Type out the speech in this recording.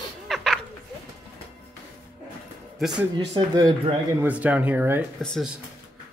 This is, you said the dragon was down here, right? This is.